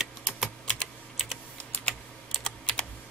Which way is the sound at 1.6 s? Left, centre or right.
Centre.